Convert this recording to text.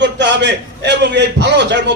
করতে হবে এবং এই ভালোবাসার।